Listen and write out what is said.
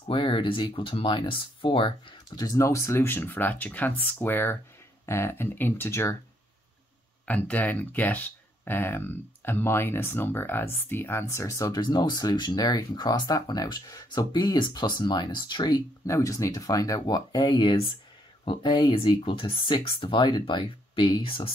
Squared is equal to minus 4, but there's no solution for that. You can't square an integer and then get a minus number as the answer. So there's no solution there. You can cross that one out. So b is plus and minus 3. Now we just need to find out what a is. Well, a is equal to 6 divided by b, so